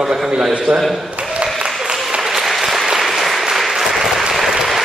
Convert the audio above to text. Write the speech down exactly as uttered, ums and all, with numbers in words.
Dla Kamila jeszcze.